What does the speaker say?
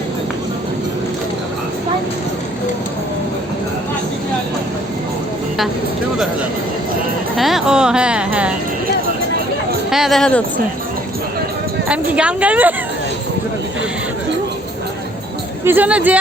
হ্যাঁ, ও হ্যাঁ হ্যাঁ হ্যাঁ, দেখা যাচ্ছে। এখন কি গান গাইবে? পিছনে যে।